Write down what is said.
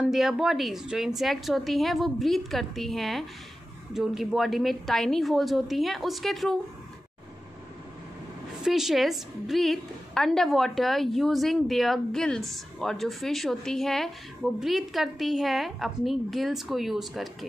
On their bodies. जो insects होती हैं वो ब्रीथ करती हैं जो उनकी बॉडी में टाइनी होल्स होती हैं उसके through. Fishes breathe under water using their gills. और जो फिश होती है वो ब्रीथ करती है अपनी गिल्स को यूज़ करके।